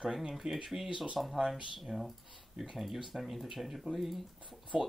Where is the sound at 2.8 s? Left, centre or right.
Centre.